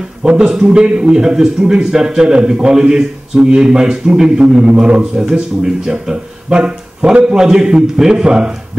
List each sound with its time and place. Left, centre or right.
0.4 s a man's voice: centre
5.3 s speech: centre
6.6 s a man's voice: right